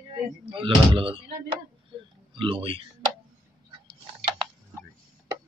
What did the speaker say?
लगा दो, लगा दो। लो भाई।